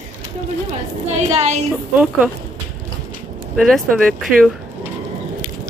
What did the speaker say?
Huko. The rest of the crew.